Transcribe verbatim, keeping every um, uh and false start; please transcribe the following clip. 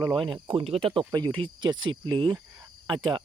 ละร้อยเนี่ยคุณก็จะตกไปอยู่ที่ เจ็ดสิบ หรือ อาจจะ